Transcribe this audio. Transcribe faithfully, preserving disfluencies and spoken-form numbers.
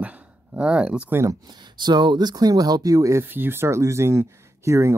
All right, let's clean them. So this clean will help you if you start losing hearing.